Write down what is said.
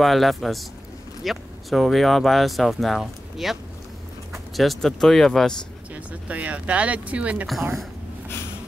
Left us. Yep. So we are by ourselves now. Yep. Just the three of us. Just the three of the other two in the car.